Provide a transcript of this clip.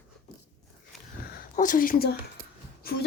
저 진짜.